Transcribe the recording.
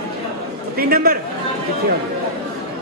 3 number.